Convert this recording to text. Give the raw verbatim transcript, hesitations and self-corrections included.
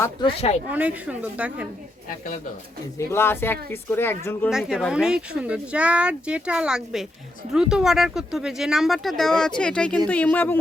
মাত্র ষাট। অনেক সুন্দর দেখেন। এগুলো আছে এক পিস করে একজন করে নিতে পারবেন। দেখেন অনেক সুন্দর, যার যেটা লাগবে দ্রুত অর্ডার করতে হবে। যে নাম্বারটা দেওয়া আছে এটাই কিন্তু ইমো এবং।